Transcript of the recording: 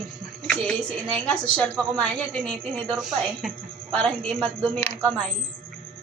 Si inay nga, social pa kumain niya, tinitinidor pa eh. Para hindi madumi yung kamay.